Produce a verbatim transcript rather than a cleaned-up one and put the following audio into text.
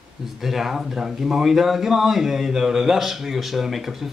Zdrav, dragi moji, dragi moji, i dobrodošli u još jedan make-up.